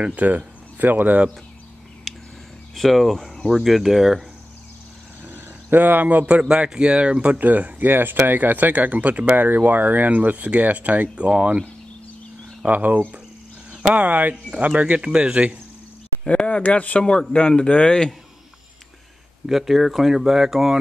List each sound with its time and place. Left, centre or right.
0.0 s speech: right
2.7 s speech: centre
5.2 s a sound: right
6.5 s speech: centre
7.3 s speech: right
12.6 s speech: right
16.3 s speech: left
17.0 s speech: centre
19.4 s speech: centre